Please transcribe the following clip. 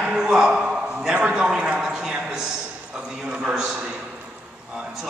Grew up never going on the campus of the university until